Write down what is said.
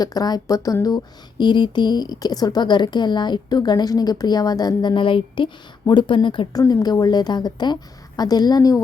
ಚಕ್ರ 21 ಈ ರೀತಿ ಸ್ವಲ್ಪ ಗರಿಕೆ ಎಲ್ಲ ಇಟ್ಟು ಗಣೇಶನಿಗೆ ಪ್ರಿಯವಾದದ್ದನ್ನೆಲ್ಲ ಇಟ್ಟು ಮುಡುಪನ್ನು ಕಟ್ಟರು ನಿಮಗೆ ಒಳ್ಳೆಯದಾಗುತ್ತೆ. ಅದೆಲ್ಲ ನೀವು.